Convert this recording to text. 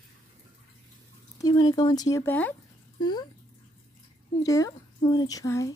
Do you want to go into your bed? Hmm? You do? You want to try?